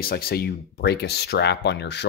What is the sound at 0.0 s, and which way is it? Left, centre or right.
Speech, left.